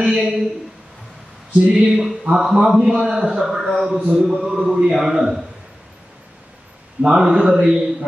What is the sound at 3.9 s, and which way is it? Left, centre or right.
Speech, right.